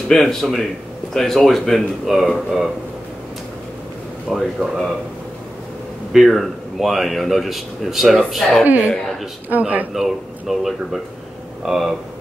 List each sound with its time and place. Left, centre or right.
0.1 s speech: centre
4.3 s speech: centre
6.1 s speech: centre
8.6 s speech: right
9.9 s speech: centre